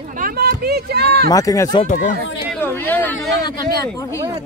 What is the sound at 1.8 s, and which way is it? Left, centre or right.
Speech, left.